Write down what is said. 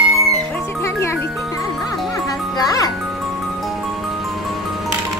वैसे था नहीं आनी। हंस रहा है।